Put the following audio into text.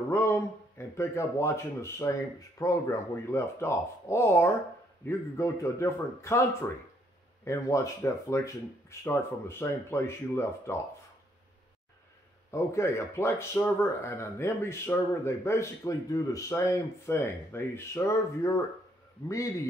Room and pick up watching the same program where you left off. Or you could go to a different country and watch Netflix and start from the same place you left off. Okay, a Plex server and an Emby server, they basically do the same thing. They serve your media.